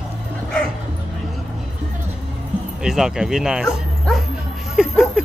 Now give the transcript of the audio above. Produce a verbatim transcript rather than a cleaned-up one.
It's okay, be nice.